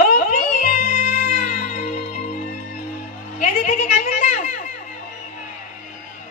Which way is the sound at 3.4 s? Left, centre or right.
Left.